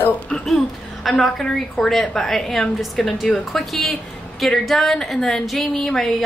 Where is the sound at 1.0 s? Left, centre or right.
Centre.